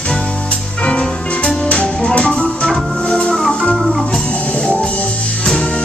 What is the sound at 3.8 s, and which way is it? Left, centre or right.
Organ, centre.